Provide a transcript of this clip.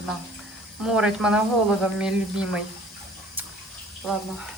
Морить мене голодом, мій любимий. Ладно.